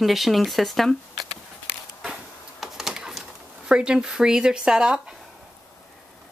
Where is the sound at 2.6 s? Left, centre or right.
Centre.